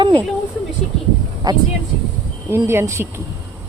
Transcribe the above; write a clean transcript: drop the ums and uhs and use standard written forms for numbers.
আচ্ছা, ইন্ডিয়ান সিকি।